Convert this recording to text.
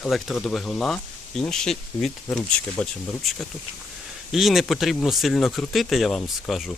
електродвигуна, інший від ручки. Бачимо, ручка тут. Її не потрібно сильно крутити, я вам скажу.